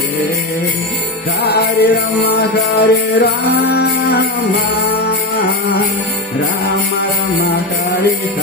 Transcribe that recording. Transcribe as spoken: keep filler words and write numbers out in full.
Hare Rama, Hare Rama, Rama Rama, Hare.